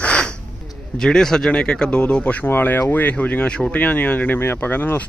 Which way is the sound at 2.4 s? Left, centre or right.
Left.